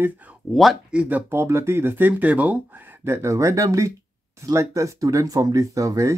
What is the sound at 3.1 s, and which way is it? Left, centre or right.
Speech, right.